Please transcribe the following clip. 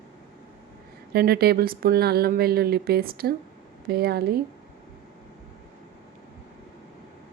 2 table స్పూన్ల అల్లం వెల్లుల్లి పేస్ట్ వేయాలి.